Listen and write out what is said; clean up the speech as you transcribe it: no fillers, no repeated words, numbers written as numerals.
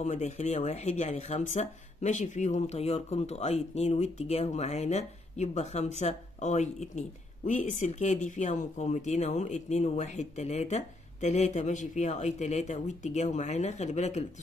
داخلية 1 يعني 5، ماشي فيهم تيار قيمته I 2 واتجاهه معانا يبقى 5 I 2. والسلكية دي فيها مقاومتين اهم 2 و1 3، 3 ماشي فيها I 3 واتجاهه معانا. خلي بالك.